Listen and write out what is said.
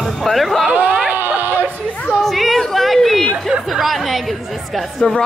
Butter popcorn? Oh, she's so lucky. She's lucky because the rotten egg is disgusting. The